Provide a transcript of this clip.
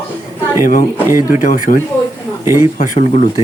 এবং এই দুইটা ওষুধ এই ফসলগুলোতে।